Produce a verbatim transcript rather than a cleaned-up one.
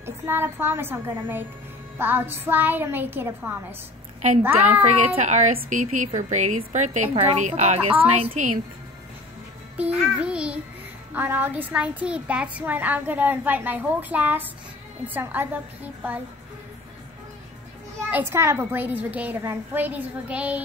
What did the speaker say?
It's not a promise I'm gonna make, but I'll try to make it a promise. Bye. And Don't forget to R S V P for Brady's birthday And party, August nineteenth. B V on August nineteenth. That's when I'm gonna invite my whole class and some other people. It's kind of a Brady's Brigade event. Brady's Brigade.